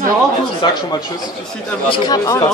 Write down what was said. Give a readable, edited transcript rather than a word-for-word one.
Ich sag schon mal Tschüss. Ich hab auch.